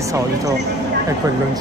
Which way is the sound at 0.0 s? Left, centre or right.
Centre.